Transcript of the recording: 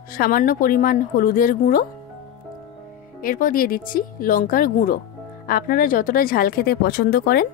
সামান্য পরিমাণ হলুদের গুঁড়ো। এরপর দিয়ে দিচ্ছি লঙ্কার গুঁড়ো। আপনারা যতটা ঝাল খেতে পছন্দ করেন।